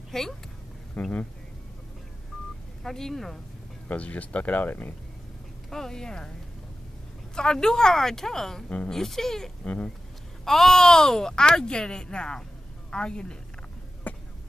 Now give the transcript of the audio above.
Pink? Mm-hmm. How do you know? Because you just stuck it out at me. Oh, yeah. So I do have my tongue. Mm-hmm. You see it? Mm-hmm. Oh, I get it now. I get it now.